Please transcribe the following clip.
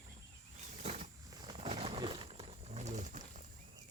เอาเลย